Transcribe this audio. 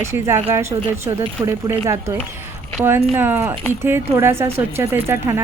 अशी जागा शोधत शोधत पुढे पुढे जातो आहे, पण इथे थोडासा स्वच्छतेचा ठणा.